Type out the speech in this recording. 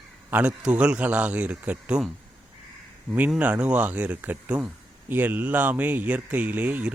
அணுத்துகள்களாக இருக்கட்டும், மின் அணுவாக இருக்கட்டும், எல்லாமே இயற்கையிலே.